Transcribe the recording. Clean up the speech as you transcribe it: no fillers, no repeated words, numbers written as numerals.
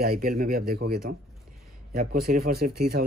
IPL में भी आप देखोगे तो ये आपको सिर्फ और सिर्फ 3000।